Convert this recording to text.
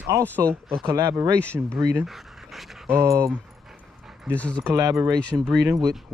Also a collaboration breeding. This is a collaboration breeding with